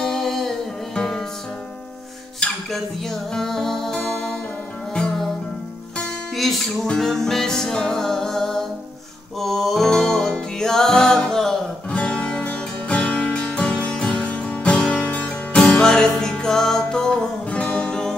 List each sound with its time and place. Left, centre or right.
0.0 s music: centre
2.7 s music: centre
6.3 s music: centre
9.8 s music: centre
11.9 s music: left